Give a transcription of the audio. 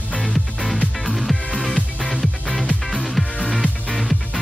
(no speech)